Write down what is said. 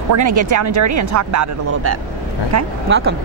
We're going to get down and dirty and talk about it a little bit. Okay, welcome.